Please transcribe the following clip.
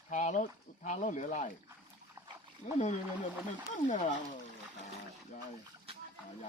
ทาแล้วเหลือไร นู่นนู่นนู่นนู่นนู่นนู่นทายายทายา